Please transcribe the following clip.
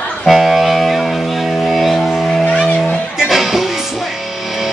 Get that booty sweat.